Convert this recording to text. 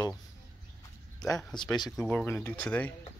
So yeah, that's basically what we're gonna do today.